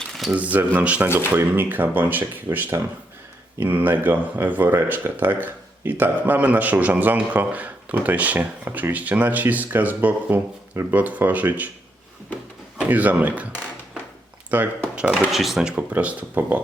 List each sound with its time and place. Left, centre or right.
0.3 s speech: right
12.8 s speech: right
14.5 s speech: right
14.9 s speech: centre
15.3 s speech: centre
15.7 s speech: right